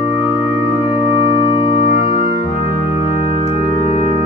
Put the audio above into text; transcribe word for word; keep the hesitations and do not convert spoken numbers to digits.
(no speech)